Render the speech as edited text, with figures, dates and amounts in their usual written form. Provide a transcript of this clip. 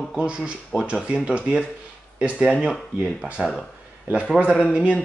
Con sus 810 este año y el pasado. En las pruebas de rendimiento